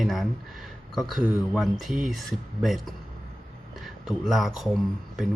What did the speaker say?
นั้นก็คือวันที่ 11 ตุลาคมเป็น